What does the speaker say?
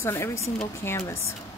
On every single canvas.